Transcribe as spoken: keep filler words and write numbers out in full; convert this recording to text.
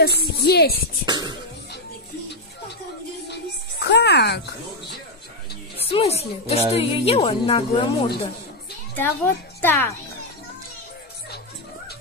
Съесть. Как? В смысле? Ты что, ее ела, наглая морда? Да вот так.